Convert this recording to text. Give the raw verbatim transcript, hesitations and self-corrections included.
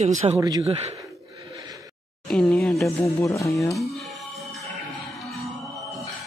Yang sahur juga. Ini ada bubur ayam.